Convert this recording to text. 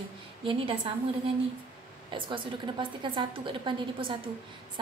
Yang ni dah sama dengan ni. X kuasa 2 kena pastikan satu kat depan dia, ni pun satu.